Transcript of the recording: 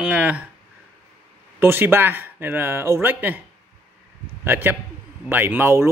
Toshiba này là Orex này, là chép 7 màu luôn.